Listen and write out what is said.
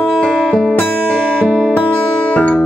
(no speech)